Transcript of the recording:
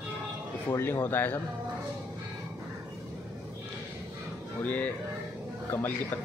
ये फोल्डिंग होता है सब। और ये कमल की पत्ती।